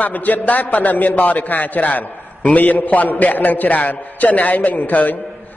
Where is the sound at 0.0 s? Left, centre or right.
Left.